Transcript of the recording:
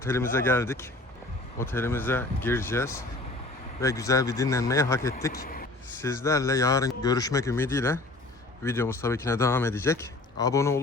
Otelimize geldik. Otelimize gireceğiz ve güzel bir dinlenmeyi hak ettik. Sizlerle yarın görüşmek ümidiyle videomuz tabii ki devam edecek. Abone.